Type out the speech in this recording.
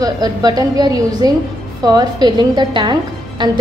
Button we are using for filling the tank, and